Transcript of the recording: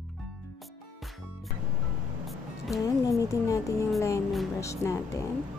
Then, gamitin natin yung liner brush natin.